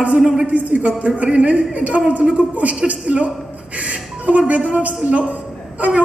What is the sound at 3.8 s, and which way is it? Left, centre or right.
Music, right.